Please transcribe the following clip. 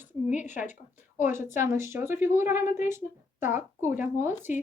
Мішечка. Отже, це у нас що за фігура геометрична? Так, куля, молодці.